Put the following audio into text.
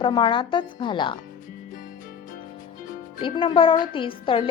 प्रमाणातच घाला. टीप नंबर 38. तळले.